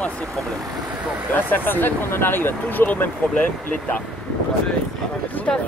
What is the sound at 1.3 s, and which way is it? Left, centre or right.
Speech, left.